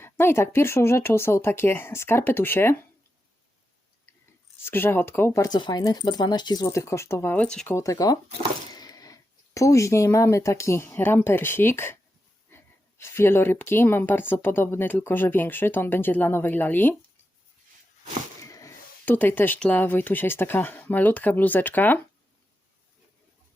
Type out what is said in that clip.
No i tak, pierwszą rzeczą są takie skarpetusie z grzechotką, bardzo fajne, chyba 12 zł kosztowały, coś koło tego. Później mamy taki rampersik w wielorybki, mam bardzo podobny, tylko że większy, to on będzie dla nowej lali. Tutaj też dla Wojtusia jest taka malutka bluzeczka.